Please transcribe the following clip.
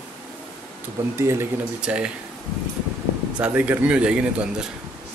तो बनती है, लेकिन अभी चाय ज़्यादा ही गर्मी हो जाएगी नहीं तो अंदर।